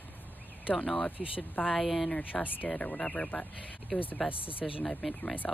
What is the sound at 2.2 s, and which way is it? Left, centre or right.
Speech, left.